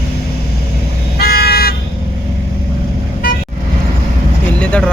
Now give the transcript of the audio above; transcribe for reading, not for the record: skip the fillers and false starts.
ಇಲ್ಲಿದ್ದ.